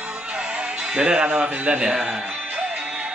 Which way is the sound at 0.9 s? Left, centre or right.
Right.